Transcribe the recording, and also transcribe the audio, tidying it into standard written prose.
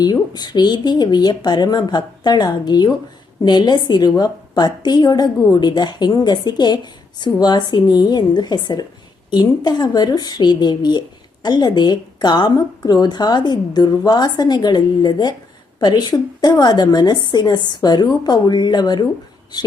ಶ್ರೀದೇವಿಯ ಪರಮಭಕ್ತಳಾಗಿಯೂ ನೆಲೆಸಿರುವ ಪತಿಯೊಡಗೂಡಿದ ಹೆಂಗಸಿಗೆ ಸುವಾಸಿನಿ ಎಂದು ಹೆಸರು. ಇಂತಹವರು ಶ್ರೀದೇವಿಯೇ. ಅಲ್ಲದೆ ಕಾಮಕ್ರೋಧಾದಿ ದುರ್ವಾಸನೆಗಳಿಲ್ಲದ ಪರಿಶುದ್ಧವಾದ ಮನಸ್ಸಿನ ಸ್ವರೂಪವುಳ್ಳವರು.